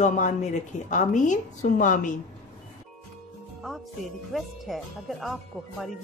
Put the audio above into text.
अमान में रखे। आमीन सुम्मा आमीन। आपसे रिक्वेस्ट है, अगर आपको हमारी।